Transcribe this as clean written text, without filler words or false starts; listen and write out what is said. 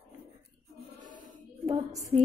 Boxy.